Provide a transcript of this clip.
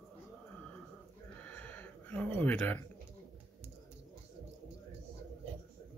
What are we doing?